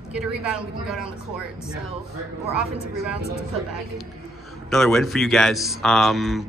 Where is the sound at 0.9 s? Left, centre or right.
Centre.